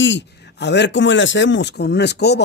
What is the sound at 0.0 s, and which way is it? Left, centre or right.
Speech, left.